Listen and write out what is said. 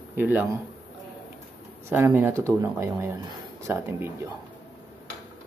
Yun lang. Sana may natutunan kayo ngayon sa ating video.